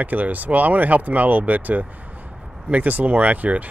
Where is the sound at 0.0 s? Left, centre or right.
Right.